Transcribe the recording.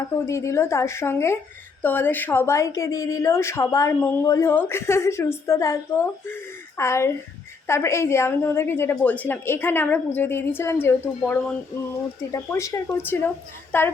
আমাকেও দিয়ে দিল, তার সঙ্গে তোমাদের সবাইকে দিয়ে দিল। সবার মঙ্গল হোক, সুস্থ থাকো। আর তারপর এই যে আমি তোমাদেরকে যেটা বলছিলাম, এখানে আমরা পুজো দিয়ে দিয়েছিলাম, যেহেতু বড় মূর্তিটা পরিষ্কার করছিল। তার।